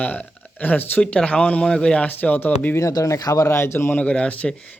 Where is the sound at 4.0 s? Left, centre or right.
Left.